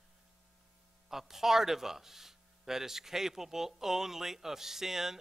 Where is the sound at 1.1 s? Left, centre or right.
Centre.